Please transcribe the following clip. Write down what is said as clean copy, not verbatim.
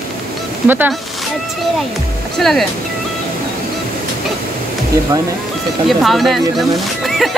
बता। अच्छे लगे। अच्छे लगे। ये भावना है, ये भावना है।